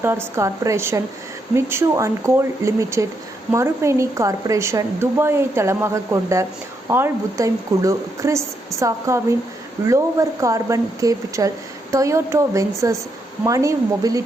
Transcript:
Motors Corporation, Mitsu and Co Limited, Marubeni Corporation, துபாயை தளமாக கொண்ட all புத்தைம் குழு, Chris சாக்காவின் Lower Carbon Capital, Toyota Ventures, Maniv Mobility.